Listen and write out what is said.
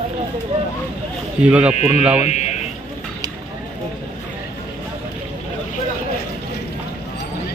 ही बघा पूर्ण दावण.